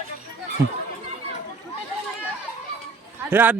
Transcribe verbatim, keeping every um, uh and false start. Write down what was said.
हे.